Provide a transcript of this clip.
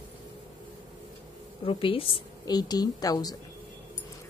Rupees 18,000.